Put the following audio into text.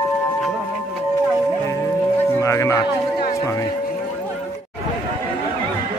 Nagnath Swami.